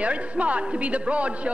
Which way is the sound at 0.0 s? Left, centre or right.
Right.